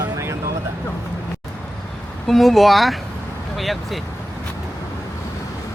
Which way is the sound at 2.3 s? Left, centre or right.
Centre.